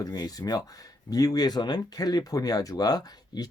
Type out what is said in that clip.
중에 있으며 미국에서는 캘리포니아주가